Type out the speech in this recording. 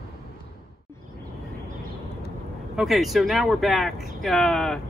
Okay, so now we're back.